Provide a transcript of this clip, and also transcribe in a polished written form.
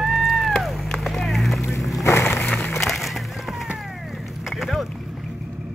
Dude, that was.